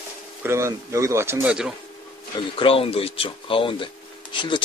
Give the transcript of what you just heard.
그러면 여기도 마찬가지로 여기 그라운드 있죠. 가운데 shield.